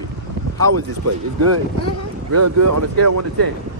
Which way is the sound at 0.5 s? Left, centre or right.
Right.